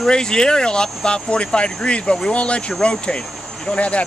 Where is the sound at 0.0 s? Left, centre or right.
Centre.